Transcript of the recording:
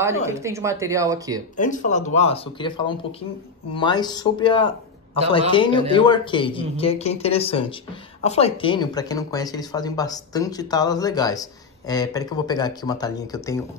Olha, o que que tem de material aqui? Antes de falar do aço, eu queria falar um pouquinho mais sobre a Flytanium e o Arcade, que é interessante. A Flytanium, para quem não conhece, eles fazem bastante talas legais. Peraí que eu vou pegar aqui uma talinha que eu tenho.